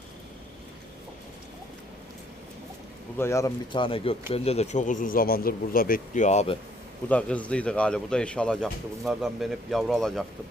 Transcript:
Bu da yarın bir tane gök. Bende de çok uzun zamandır burada bekliyor abi. Bu da kızlıydı galiba. Bu da eş alacaktı. Bunlardan ben hep yavru alacaktım.